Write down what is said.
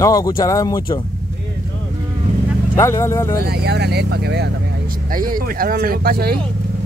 No, cucharada es mucho. Dale, dale, dale, dale. Ahí ábranle él para que vea también ahí. Ahí, ábrame el espacio ahí.